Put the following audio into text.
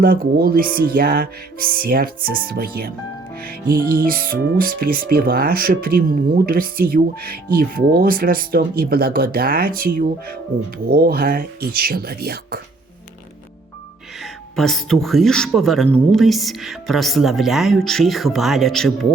Глаголы сия в сердце своем. И Иисус преспеваше премудростию и возрастом и благодатию у Бога и человек. Пастухи ж повернулись, прославляючи й хвалячи Бога.